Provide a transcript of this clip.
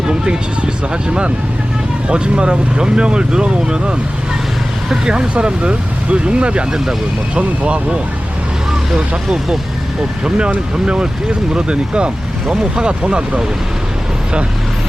농땡이 칠 수 있어. 하지만 거짓말하고 변명을 늘어놓으면은 특히 한국 사람들 그 용납이 안 된다고요. 뭐 저는 더하고. 그래서 자꾸 뭐 변명 아닌 변명을 계속 늘어대니까 너무 화가 더 나더라고. 자.